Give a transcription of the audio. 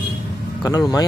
Karena lumayan.